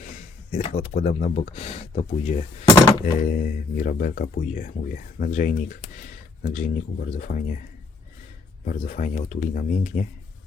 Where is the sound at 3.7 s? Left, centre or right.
Left.